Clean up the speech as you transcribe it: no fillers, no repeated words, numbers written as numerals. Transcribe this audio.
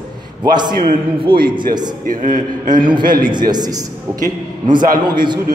Voici un nouveau exercice, un nouvel exercice. Ok? Nous allons résoudre.